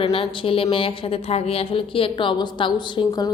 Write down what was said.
না, ছেলে মেয়ে একসাথে থাকে, আসলে কি একটা অবস্থা, উচ্ছৃঙ্খল।